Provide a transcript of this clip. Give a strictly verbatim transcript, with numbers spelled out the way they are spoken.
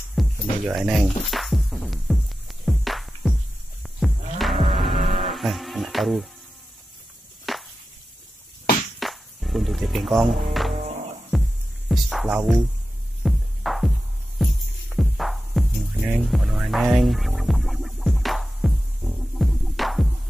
Ini yo eneng. Nah, anak baru. Buntute bengkong. Wis lawu. Eneng, ono eneng.